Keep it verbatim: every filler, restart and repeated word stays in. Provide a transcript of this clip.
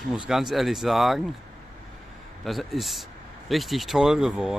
Ich muss ganz ehrlich sagen, das ist richtig toll geworden.